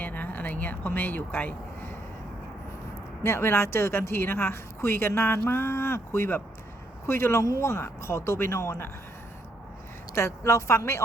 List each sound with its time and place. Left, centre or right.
0.0 s a sound: left
3.2 s speech: left
10.2 s a woman's voice: left